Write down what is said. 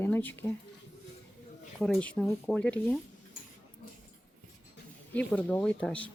Коричневий колір є. І бордовий теж.